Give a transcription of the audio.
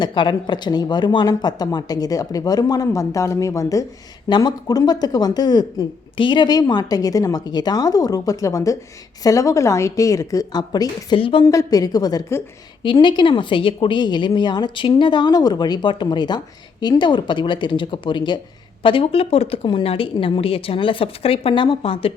இந்த கடன் பிரச்சனை, வருமானம் பத்த மாட்டேங்குது. அப்படி வருமானம் வந்தாலுமே வந்து நமக்கு குடும்பத்துக்கு வந்து தீரவே மாட்டேங்குது. நமக்கு ஏதாவது ஒரு ரூபத்தில் வந்து செலவுகள் ஆகிட்டே இருக்குது. அப்படி செல்வங்கள் பெருகுவதற்கு இன்றைக்கி நம்ம செய்யக்கூடிய எளிமையான சின்னதான ஒரு வழிபாட்டு முறை தான் இந்த ஒரு பதிவில் தெரிஞ்சுக்க போகிறீங்க. பதிவுக்குள்ளே போகிறதுக்கு முன்னாடி நம்முடைய சேனலை சப்ஸ்கிரைப் பண்ணாமல் பார்த்துட்டு